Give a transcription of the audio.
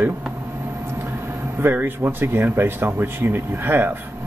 Varies once again based on which unit you have.